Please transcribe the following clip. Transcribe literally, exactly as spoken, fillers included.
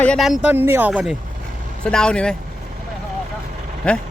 จะดันต้นนี่ออกวะนี่ สะเดานี่ไหม ฮะ